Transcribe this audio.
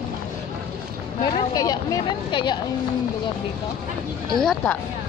Meron kaya yung lugar dito? Eh, yata.